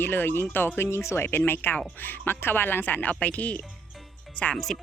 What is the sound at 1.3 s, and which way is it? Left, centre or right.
Speech, left.